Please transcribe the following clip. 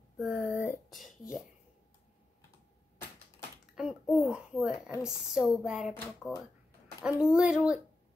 But yeah. I'm so bad at parkour. I'm literally.